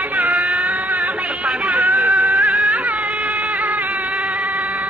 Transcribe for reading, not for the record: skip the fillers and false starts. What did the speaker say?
ណាបិតា។